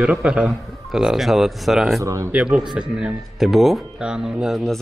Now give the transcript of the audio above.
Європи грав. Казав з Галатасараєм. Я був, кстати, на ньому. Ти був? Та, ну. На